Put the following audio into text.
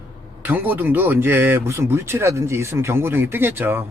경고등도 이제 무슨 물체라든지 있으면 경고등이 뜨겠죠.